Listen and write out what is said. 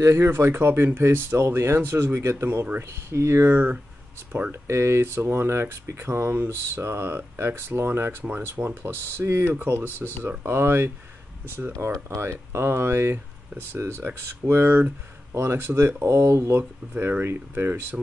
Yeah, here if I copy and paste all the answers, we get them over here. It's part A, so ln x becomes x ln x minus 1 plus c. We'll call this, this is our I, this is our II, this is x squared ln x. So they all look very, very similar.